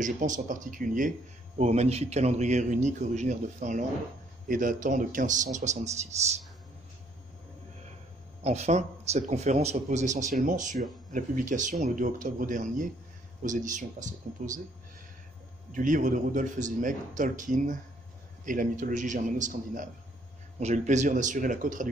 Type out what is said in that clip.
Je pense en particulier au magnifique calendrier runique originaire de Finlande et datant de 1566. Enfin, cette conférence repose essentiellement sur la publication le 2 octobre dernier, aux éditions Passé Composé, du livre de Rudolf Simek, Tolkien et la mythologie germano-scandinave, dont j'ai eu le plaisir d'assurer la co-traduction.